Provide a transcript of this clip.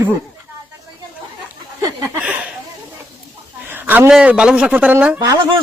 আপনি ভালো পোশাক পরতারেন না? ভালো।